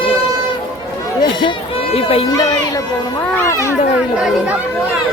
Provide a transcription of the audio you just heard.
இப்போ இந்த வழியில் போகணுமா, இந்த வழியில் போகணுமா?